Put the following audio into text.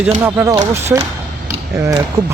এই জন্য আপনারা অবশ্যই খুব।